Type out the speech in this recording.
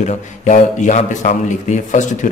या यहाँ पे सामने लिख दिए फर्स्ट।